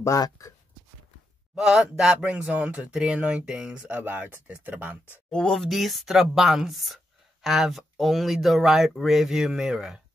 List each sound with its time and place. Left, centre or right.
0.0 s speech: left
1.5 s speech: centre
2.2 s speech: right
3.9 s speech: right
5.3 s speech: centre